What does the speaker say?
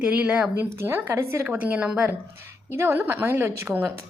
தெரியல அப்படின்னு பார்த்தீங்கன்னா, கடைசி இருக்க பார்த்தீங்க நம்பர், இதை வந்து மைண்டில் வச்சுக்கோங்க.